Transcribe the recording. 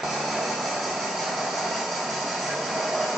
(no speech)